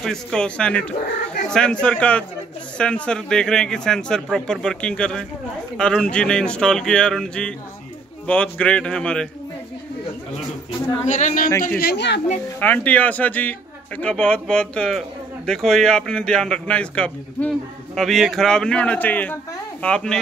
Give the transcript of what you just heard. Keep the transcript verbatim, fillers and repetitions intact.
इसको सैनिट सेंसर का सेंसर देख रहे हैं कि sensor proper working कर रहे हैं। अरुण जी ने इंस्टॉल किया। अरुण जी बहुत ग्रेट है हमारे। मेरा नाम तो लिया नहीं आपने। आंटी आशा जी का बहुत बहुत, देखो ये आपने ध्यान रखना इसका, अभी ये खराब नहीं होना चाहिए। आपने।